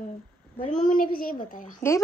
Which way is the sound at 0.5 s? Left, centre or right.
Left.